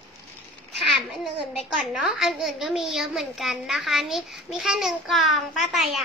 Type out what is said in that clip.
ถามอันอื่นไปก่อนเนาะ อันอื่นก็มีเยอะเหมือนกันนะคะ นี่มีแค่หนึ่งกล่องป้าตาย